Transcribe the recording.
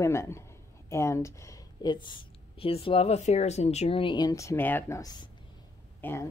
Women, and it's his love affairs and journey into madness. And